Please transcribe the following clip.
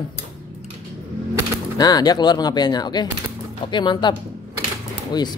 Nah, dia keluar pengapiannya. Oke. Oke, mantap. Wis.